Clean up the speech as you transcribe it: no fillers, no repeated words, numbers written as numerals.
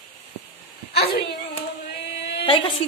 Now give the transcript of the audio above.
Kay kasi.